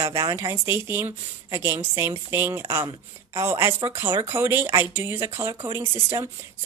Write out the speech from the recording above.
Valentine's Day theme. Again, same thing. Oh, as for color coding, I do use a color coding system. So